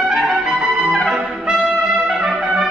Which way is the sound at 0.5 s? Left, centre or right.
Centre.